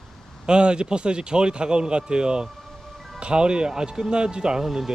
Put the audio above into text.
아, 이제 벌써 이제 겨울이 다가오는 것 같아요. 가을이 아직 끝나지도 않았는데.